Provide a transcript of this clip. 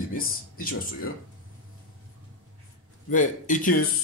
İçme suyu ve 200.